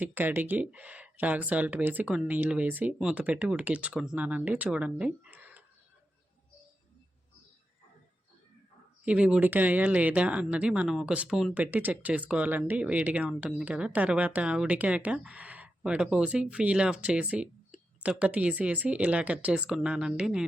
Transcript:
కడిగి రాగి సాల్ట్ వేసి కొన్ని నీళ్ళు వేసి మూత పెట్టి ఉడికించుకుంటున్నానండి. చూడండి, ఇవి ఉడికాయా లేదా అన్నది మనం ఒక స్పూన్ పెట్టి చెక్ చేసుకోవాలండి. వేడిగా ఉంటుంది కదా. తర్వాత ఉడికాక వడపోసి పీల్ ఆఫ్ చేసి తొక్క తీసేసి ఇలా కట్ చేసుకున్నానండి నేను.